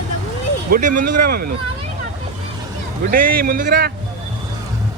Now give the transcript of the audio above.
బుడ్డి ముందుకు రా మమ్మీ, నువ్వు బుడ్డి ముందుకు రా.